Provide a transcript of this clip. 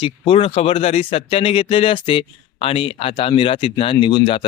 पूर्ण खबरदारी सत्याने घेतलेली असते आणि आता मीरा तिथनं निघून जात.